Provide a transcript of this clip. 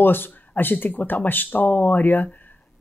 A gente tem que contar uma história.